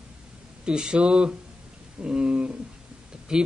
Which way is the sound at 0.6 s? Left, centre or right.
Right.